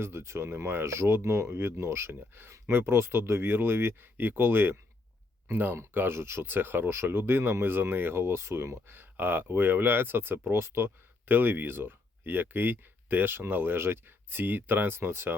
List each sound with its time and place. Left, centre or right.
0.0 s speech: right
9.0 s speech: right